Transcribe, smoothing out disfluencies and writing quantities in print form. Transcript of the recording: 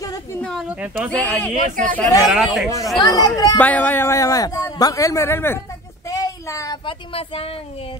Entonces allí se está. Vaya, vaya, vaya, vaya. Va, Elmer, Elmer. Que usted y la Fátima sean.